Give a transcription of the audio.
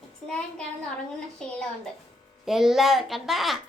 ഇച്ചിരി നേരം കിടന്ന് ഉറങ്ങുന്ന ശീലമുണ്ട്. എല്ലാം കണ്ടാ.